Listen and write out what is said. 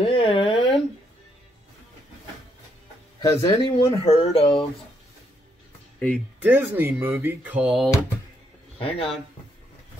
Then, has anyone heard of a Disney movie called, hang on.